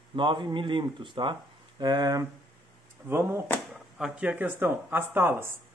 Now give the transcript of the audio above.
9 milímetros, tá? Vamos aqui a questão, as talas.